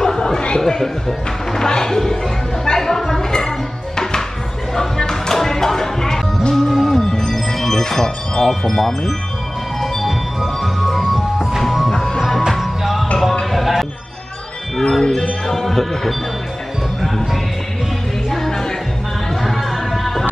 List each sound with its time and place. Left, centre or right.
0.0 s chatter: centre
0.6 s speech: centre
2.6 s music: centre
6.5 s music: centre
7.1 s music: centre
11.9 s music: centre
12.2 s music: centre
13.5 s a sound: centre
14.8 s speech: centre
18.3 s music: centre